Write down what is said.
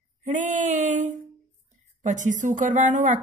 ણે. પછી શું કરવાનું?